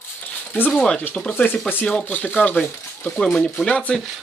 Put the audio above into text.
Не забывайте, что в процессе посева после каждой такой манипуляции